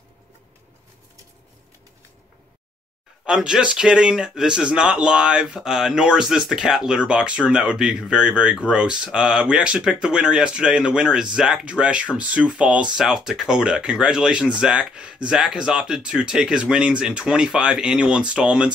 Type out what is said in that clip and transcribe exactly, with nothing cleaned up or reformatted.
I'm just kidding. This is not live, uh, nor is this the cat litter box room. That would be very, very gross. Uh, we actually picked the winner yesterday, and the winner is Zach Dresch from Sioux Falls, South Dakota. Congratulations, Zach. Zach has opted to take his winnings in twenty-five annual installments.